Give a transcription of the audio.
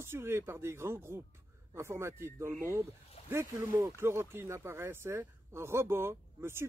Censuré par des grands groupes informatiques dans le monde, dès que le mot chloroquine apparaissait, un robot me